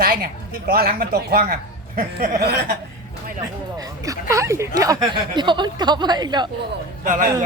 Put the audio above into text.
ซ้ายเนี่ยที่ล้อหลังมันตกคลองอ่ะ เดี๋ยวเดี๋ยวมันกลับมาอีกแล้ว อะไร